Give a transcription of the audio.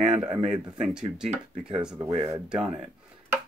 And I made the thing too deep because of the way I'd done it.